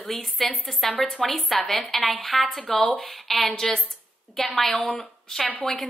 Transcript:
Since December 27th, and I had to go and just get my own shampoo and